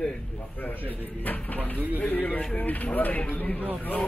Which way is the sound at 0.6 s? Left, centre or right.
Left.